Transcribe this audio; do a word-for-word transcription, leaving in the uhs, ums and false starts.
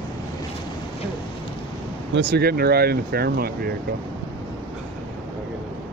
Unless you're getting a ride in the Fairmont vehicle.